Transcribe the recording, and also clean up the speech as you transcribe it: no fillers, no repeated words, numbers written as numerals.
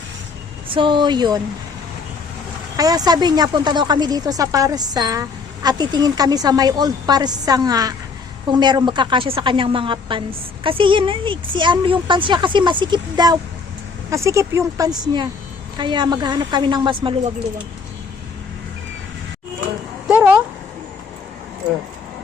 So, yun. Kaya sabi niya, punta daw kami dito sa Parsa at titingin kami sa may old Parsa nga kung meron magkakasya sa kanyang mga pants. Kasi yun, eh, si ano yung pants niya kasi masikip daw. Masikip yung pants niya. Kaya maghahanap kami ng mas maluwag-luwag. Pero,